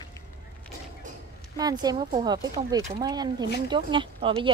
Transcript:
Mấy anh xem có phù hợp với công việc của mấy anh thì mình chốt nha. Rồi bây giờ.